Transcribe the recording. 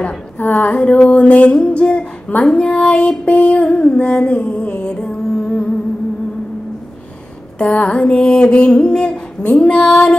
ആരോ നെഞ്ചിൽ മഞ്ഞായി പെയ്യുന്ന നേരം താനേ വിണ്ണിൽ മിന്നാനു.